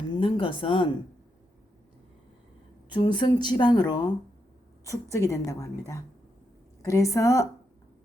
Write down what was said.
남는 것은 중성지방으로 축적이 된다고 합니다. 그래서